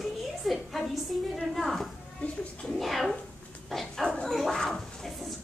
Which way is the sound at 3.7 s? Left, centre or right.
Centre.